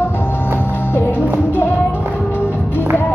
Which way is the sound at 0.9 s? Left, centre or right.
Left.